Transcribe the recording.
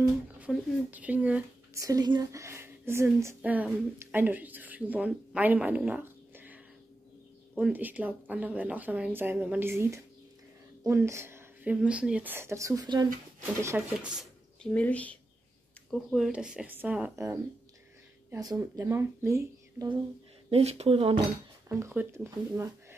Gefunden. Zwillinge sind eindeutig zu früh geboren, meiner Meinung nach. Und ich glaube, andere werden auch der Meinung sein, wenn man die sieht. Und wir müssen jetzt dazu füttern. Und ich habe jetzt die Milch geholt. Das ist extra, ja, so Lämmermilch oder so. Milchpulver und dann angerührt und kommt immer.